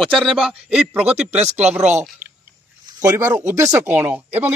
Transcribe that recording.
ପଚାରି ନେବା ଏଇ ପ୍ରଗତି ପ୍ରେସ୍ କ୍ଲବର କରିବାର ଉଦ୍ଦେଶ୍ୟ କ'ଣ ଏବଂ।